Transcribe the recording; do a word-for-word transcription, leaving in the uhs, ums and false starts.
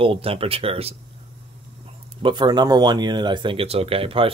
Cold temperatures. But for a number one unit, I think it's okay. Probably.